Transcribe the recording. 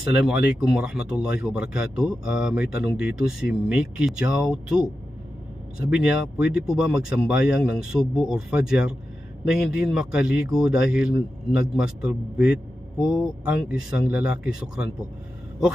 Assalamualaikum warahmatullahi wabarakatuh. May tanong dito si Mickey Jao 2. Sabi niya, pwede po ba magsambayang ng subo or fajar na hindi makaligo dahil nagmasturbate po ang isang lalaki? Sukran po.